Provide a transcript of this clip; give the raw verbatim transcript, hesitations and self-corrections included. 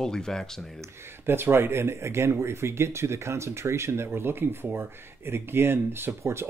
Fully vaccinated. That's right. And again, if we get to the concentration that we're looking for, it again supports